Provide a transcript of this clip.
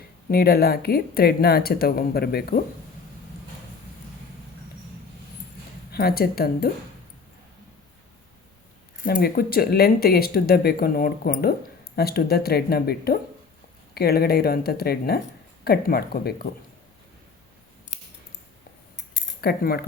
ನೀಡಲ್ಲಿ ಹಾಕಿ ಥ್ರೆಡ್ನ ಆಚೆ ತೊಗೊಂಬರ್ಬೇಕು. ಆಚೆ ತಂದು ನಮಗೆ ಕುಚ್ಚು ಲೆಂತ್ ಎಷ್ಟುದ್ದ ಬೇಕೋ ನೋಡಿಕೊಂಡು ಅಷ್ಟುದ್ದ ಥ್ರೆಡ್ನ ಬಿಟ್ಟು ಕೆಳಗಡೆ ಇರೋವಂಥ ಥ್ರೆಡ್ನ ಕಟ್ ಮಾಡ್ಕೋಬೇಕು. ಕಟ್ ಮಾಡ್ಕೊಂಡು.